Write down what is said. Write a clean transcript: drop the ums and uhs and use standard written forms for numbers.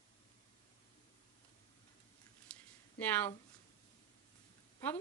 Now, problem